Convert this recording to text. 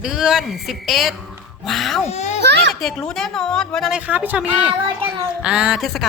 เดือน 11 ว้าว นี่เด็กๆรู้แน่นอนวันอะไรคะพี่ชามี ลอยกระทง เทศกาล